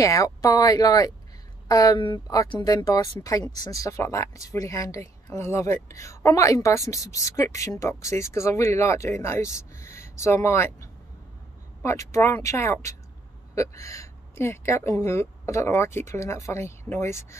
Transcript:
Out buy like I can then buy some paints and stuff like that. It's really handy and I love it. Or I might even buy some subscription boxes because I really like doing those. So I might branch out. But yeah, I don't know why I keep pulling that funny noise.